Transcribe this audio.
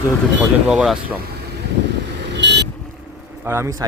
হচ্ছে ভজন বাবার আশ্রম। আর আমি।